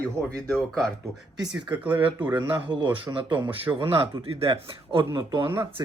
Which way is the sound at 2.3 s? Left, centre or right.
Right.